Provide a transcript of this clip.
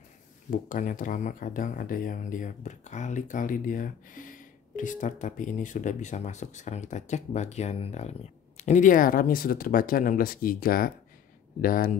Bukan yang terlama, kadang ada yang dia berkali-kali dia restart, tapi ini sudah bisa masuk. Sekarang kita cek bagian dalamnya. Ini dia RAM-nya sudah terbaca 16 GB dan.